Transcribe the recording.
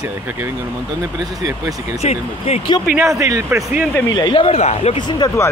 Deja que vengan un montón de empresas y después si querés. Sí, ¿qué opinás del presidente Milei? La verdad, lo que sienta tu alma.